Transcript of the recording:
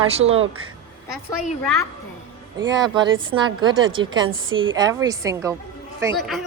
Gosh, look. That's why you wrapped it. Yeah, but it's not good that you can see every single thing. Look, I